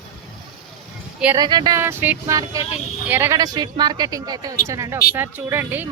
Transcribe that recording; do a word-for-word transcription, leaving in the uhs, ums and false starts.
ఎర్రగడ్డ street marketing ఎర్రగడ్డ street marketing అయితే వచ్చానండి. ఒకసారి చూడండి.